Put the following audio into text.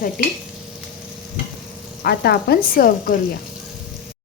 आता आपण सर्व करूया.